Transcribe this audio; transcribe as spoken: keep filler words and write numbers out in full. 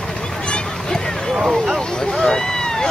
Oh, nice try.